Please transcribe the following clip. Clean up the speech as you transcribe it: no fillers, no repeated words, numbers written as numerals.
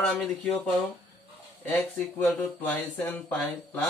আমি লিখিব পাৰো x equal to twice n pi plus।